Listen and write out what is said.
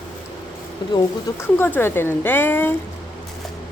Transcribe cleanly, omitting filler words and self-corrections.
우리 오구도 큰 거 줘야 되는데.